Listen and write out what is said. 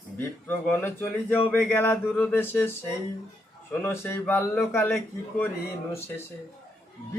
বিপ্রগণ চলি যাবে গেলা দূরদেশে, সেই শোনো সেই বাল্যকালে কি করিনু শেষে।